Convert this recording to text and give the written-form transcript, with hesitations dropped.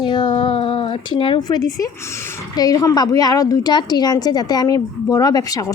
টিনের উপরে দিছি। তো এইরকম বাবুই আরও দুইটা টিন আনছে যাতে আমি বড় ব্যবসা।